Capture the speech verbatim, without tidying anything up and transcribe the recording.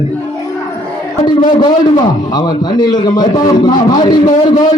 கோல்டுமா. அவன் தண்ணியில இருக்க மாதிரி. Batting power gold.